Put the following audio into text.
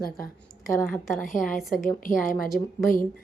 नका, कारण हाताला हे आहे सगळे, हे आहे माझी बहीण.